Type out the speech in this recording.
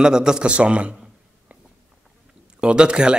Dadka sooman oo dadka kale.